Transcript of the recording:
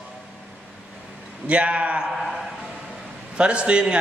Và Palestine.